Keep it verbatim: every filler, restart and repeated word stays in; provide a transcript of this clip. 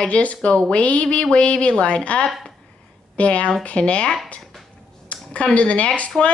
I just go wavy, wavy line up, down, connect. Come to the next one.